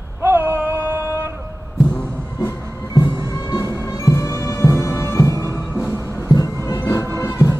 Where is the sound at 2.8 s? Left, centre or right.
Left.